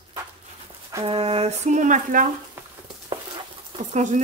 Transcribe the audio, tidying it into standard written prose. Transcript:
Sous mon matelas, parce qu'en général,